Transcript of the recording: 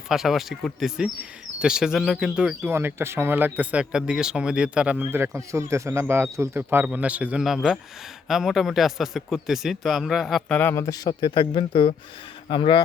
পাশাপাশি করতেছি। তো সেজন্য কিন্তু একটু অনেকটা সময় লাগতেছে। একটার দিকে সময় দিয়ে তো আর আমাদের এখন চলতেছে না বা চলতে পারবো না, সেজন্য আমরা মোটামুটি আস্তে আস্তে করতেছি। তো আপনারা আমাদের সাথে থাকবেন। তো আমরা।